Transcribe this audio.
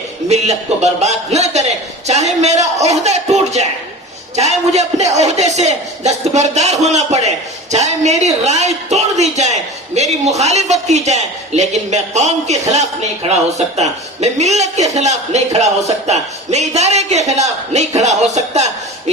मिल्लत को बर्बाद न करें। चाहे मेरा ओहदा टूट जाए, चाहे मुझे अपने ओहदे से दस्तबरदार होना पड़े, चाहे मेरी राय तोड़ दी जाए, मेरी मुखालिफत की जाए, लेकिन मैं कौम के खिलाफ नहीं खड़ा हो सकता, मैं मिल्लत के खिलाफ नहीं खड़ा हो सकता, मैं इदारे के खिलाफ नहीं खड़ा हो सकता।